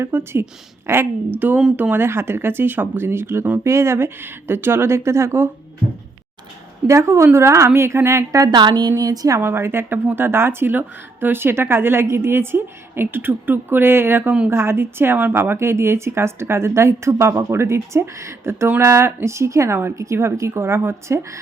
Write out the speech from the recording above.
করছি, একদম তোমাদের হাতের কাছেই সব জিনিসগুলো তোমরা পেয়ে যাবে। তো চলো দেখতে থাকো। দেখো বন্ধুরা, আমি এখানে একটা দা নিয়ে নিয়েছি। আমার বাড়িতে একটা ভোঁতা দা ছিল, তো সেটা কাজে লাগিয়ে দিয়েছি। একটু ঠুকঠুক করে এরকম ঘা দিচ্ছে, আমার বাবাকে দিয়েছি কাজের দায়িত্ব বাবা করে দিচ্ছে। তো তোমরা শিখে নাও আর কি কীভাবে কী করা হচ্ছে।